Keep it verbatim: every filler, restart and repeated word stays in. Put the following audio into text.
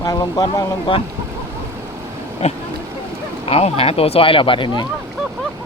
วางลงก่อนวางลงก่อน เอาหาตัวซอยแล้วบัดทีนี้